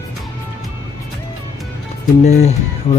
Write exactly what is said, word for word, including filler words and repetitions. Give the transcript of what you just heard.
പിന്നെ അവിടെ.